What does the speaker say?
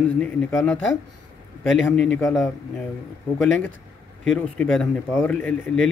निकालना था। पहले हमने निकाला फोकल लेंथ, फिर उसके बाद हमने पावर ले।